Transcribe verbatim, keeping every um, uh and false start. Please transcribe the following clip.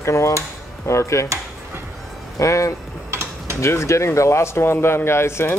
Second one, okay. And just getting the last one done, guys, and